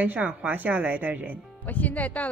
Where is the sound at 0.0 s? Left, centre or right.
Right.